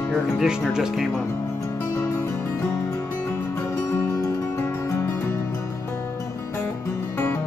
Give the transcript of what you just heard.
Air conditioner just came on.